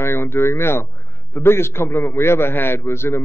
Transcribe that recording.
On doing now. The biggest compliment we ever had was in a